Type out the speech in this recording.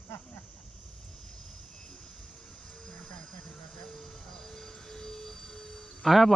I have